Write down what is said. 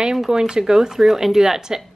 I am going to go through and do that to